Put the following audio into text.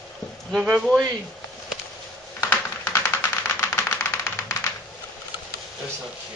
Ça fait bruit. They're so cute.